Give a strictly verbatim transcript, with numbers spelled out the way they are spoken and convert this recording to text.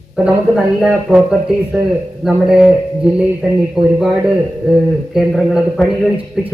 ഇപ്പൊ നമുക്ക് നല്ല പ്രോപ്പർട്ടീസ് നമ്മുടെ ജില്ലയിൽ തന്നെ ഇപ്പോൾ ഒരുപാട് ഏഹ്, കേന്ദ്രങ്ങൾ അത് പണി കഴിപ്പിച്ചു.